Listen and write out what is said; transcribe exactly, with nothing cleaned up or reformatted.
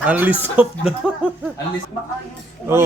Only soap daw. Unli Oh.